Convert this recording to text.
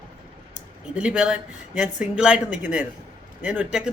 ഇതിൽ ഭേദം ഞാൻ സിംഗിളായിട്ട് നിൽക്കുന്നതായിരുന്നു. ഞാൻ ഒറ്റക്ക്.